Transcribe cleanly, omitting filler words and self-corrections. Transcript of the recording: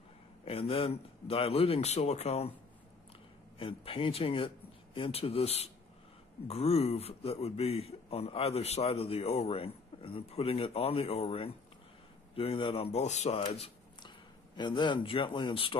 And then diluting silicone and painting it into this groove that would be on either side of the O-ring, and then putting it on the O-ring, doing that on both sides, and then gently installing.